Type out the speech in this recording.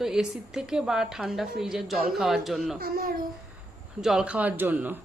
এসির থেকে বা ঠান্ডা ফ্রিজের জল খাওয়ার জন্য। আমারও। জল খাওয়ার জন্য।